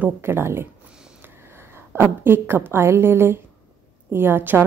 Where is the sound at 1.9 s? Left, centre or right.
Right.